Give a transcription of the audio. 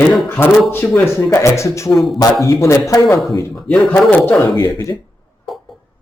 얘는 가로치고 했으니까 x축으로 2분의 파이만큼이지만 얘는 가로가 없잖아, 여기에. 그지?